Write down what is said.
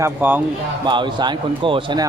ครับของบ่าวอีสานคนโก้ Channel.